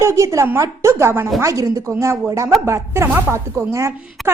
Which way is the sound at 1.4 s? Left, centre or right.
Right.